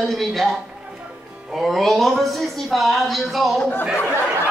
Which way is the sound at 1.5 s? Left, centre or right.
Centre.